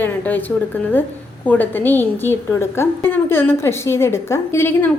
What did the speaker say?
കേട്ടോ ഒഴിച്ച് കൊടുക്കുന്നത്. കൂടെ തന്നെ ഇഞ്ചി ഇട്ട് കൊടുക്കാം. നമുക്കിതൊന്ന് ക്രഷ് ചെയ്തെടുക്കാം. ഇതിലേക്ക് നമുക്ക്